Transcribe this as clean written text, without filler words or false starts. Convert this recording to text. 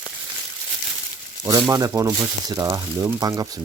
오랜만에 보는 버섯이라 너무 반갑습니다.